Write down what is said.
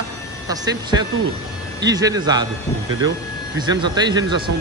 Tá 100% higienizado, entendeu? Fizemos até a higienização.